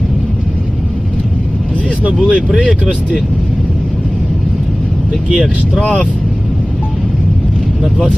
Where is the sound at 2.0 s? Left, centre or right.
Right.